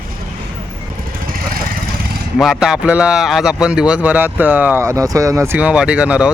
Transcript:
मग आता आपल्याला आज आपण दिवसभरात नरसिंहवाडी करणार आहोत.